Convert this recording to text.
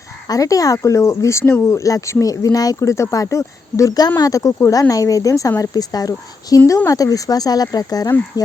అరటి ఆకులో విష్ణువు, లక్ష్మి, వినాయకుడితో పాటు దుర్గామాతకు కూడా నైవేద్యం సమర్పిస్తారు. హిందూ మత విశ్వాసాల ప్రకారం.